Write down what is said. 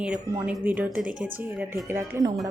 এরকম অনেক ভিডিওতে দেখেছি, এটা ঢেকে রাখলে নোংরা।